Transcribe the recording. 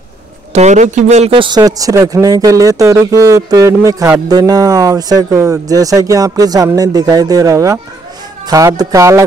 तोरू की बेल को स्वच्छ रखने के लिए तोरू के पेड़ में खाद देना आवश्यक, जैसा कि आपके सामने दिखाई दे रहा होगा, खाद काला।